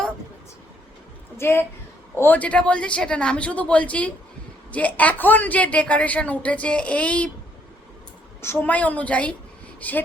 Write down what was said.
যে ও যেটা বলছে সেটা না, আমি শুধু বলছি যে এখন যে ডেকোরেশন উঠেছে এই সময় অনুযায়ী।